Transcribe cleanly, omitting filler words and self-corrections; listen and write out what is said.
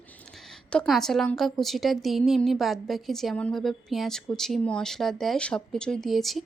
তো কাঁচা লঙ্কা কুচিটা দিইনি, এমনি বাদবাকি যেমনভাবে পেঁয়াজ কুচি মশলা দেয় সব কিছুই দিয়েছি।